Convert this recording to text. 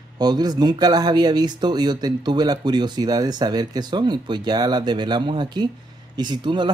Hot Wheels. Nunca las había visto y yo tuve la curiosidad de saber qué son y pues ya las develamos aquí. Y si tú no las